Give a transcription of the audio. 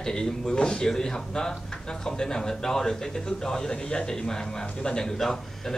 Trị 14 triệu đi học nó không thể nào mà đo được cái thước đo với lại cái giá trị mà chúng ta nhận được đâu. Cho nên.